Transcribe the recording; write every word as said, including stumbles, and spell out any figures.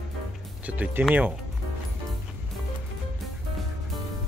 ちょっと行ってみよう。